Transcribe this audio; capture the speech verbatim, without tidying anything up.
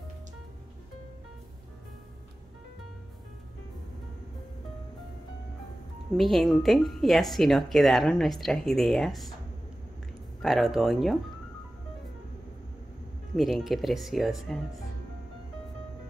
Mi gente, y así nos quedaron nuestras ideas para otoño. Miren qué preciosas.